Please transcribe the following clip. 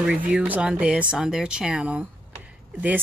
Reviews on this on their channel. This